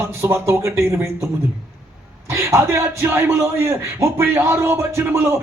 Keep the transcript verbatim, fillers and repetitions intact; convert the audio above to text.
సువార్త ఒకటి ఇరవై తొమ్మిది. అదే అధ్యాయములో ముప్పై ఆరో వచనములో.